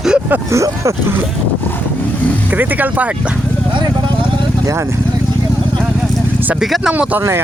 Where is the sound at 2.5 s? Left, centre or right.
Right.